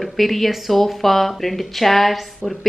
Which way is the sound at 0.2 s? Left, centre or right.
Centre.